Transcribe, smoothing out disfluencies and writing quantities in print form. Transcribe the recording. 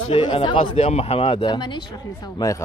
أنا قصدي ام حمادة. اما ليش راح نسوي؟ ما يخالف.